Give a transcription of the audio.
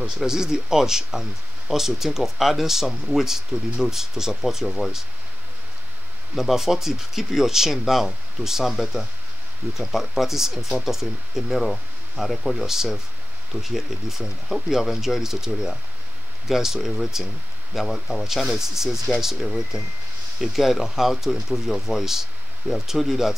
Resist the urge and also think of adding some weight to the notes to support your voice. Number 4 tip, keep your chin down to sound better. You can practice in front of a mirror and record yourself to hear a difference. I hope you have enjoyed this tutorial. Guides to Everything. Our channel says Guides to Everything, a guide on how to improve your voice. We have told you that.